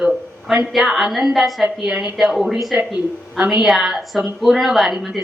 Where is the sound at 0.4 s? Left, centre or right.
Centre.